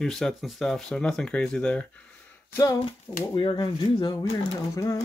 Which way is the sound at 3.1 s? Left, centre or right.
Left.